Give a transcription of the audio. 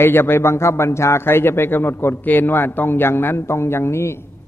จะไปบังคับบัญชาใครจะไปกำหนดกฎเกณฑ์ว่าต้องอย่างนั้นต้องอย่างนี้